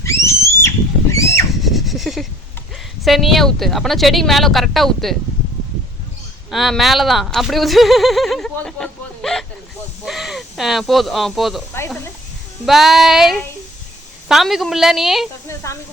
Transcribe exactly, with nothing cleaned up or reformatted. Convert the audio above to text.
சரி, நீயே ஊற்று. அப்போனா செடிக்கு மேலே கரெக்டாக ஊற்று. ஆ, மேலே தான் அப்படி ஊற்று. போதும் போதும் போதும், நீ ஊத்துன, போதும் போதும். ஆ, போதும். ஆ, போதும். பாய் சொல்லு. பாய். சாமி கும்பிடல நீ? சாமி.